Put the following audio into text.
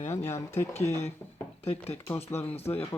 Yani tek tek tek tostlarınızı yapabilirsiniz.